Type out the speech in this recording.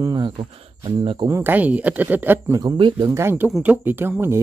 Mình cũng cái ít ít ít ít mình cũng biết được cái một chút một chút vậy chứ không có nhiều.